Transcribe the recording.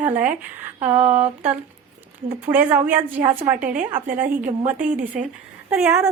झालंय. तर पुढे जाऊयात ह्याच वाटेने, आपल्याला ही गंमतही दिसेल. तर या.